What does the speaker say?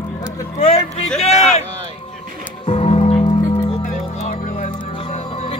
Let the burn begin! I did not realize there was that.